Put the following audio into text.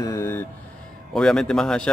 Obviamente más allá.